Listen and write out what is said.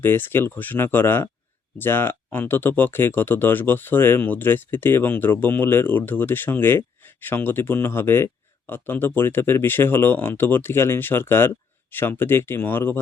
Pay scale ঘোষণা করা, যা অন্ততপক্ষে গত 10 বছরের মুদ্রাস্ফীতি এবং দ্রব্যমূল্যের ঊর্ধ্বগতির সঙ্গে সঙ্গতিপূর্ণ হবে। অত্যন্ত পরিতাপের বিষয় হলো, অন্তর্বর্তীকালীন সরকার সম্প্রতি একটি মহার্ঘ।